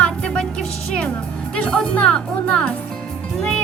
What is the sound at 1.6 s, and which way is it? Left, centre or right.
Speech, centre.